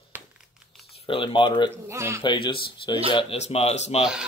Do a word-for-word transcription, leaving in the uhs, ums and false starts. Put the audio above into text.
It's fairly moderate in pages. So you got this my this is my.